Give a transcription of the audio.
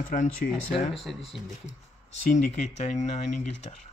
Francese. Dovrebbe essere di Syndicate. Syndicate in Inghilterra.